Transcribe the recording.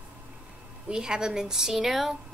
We have a Minccino.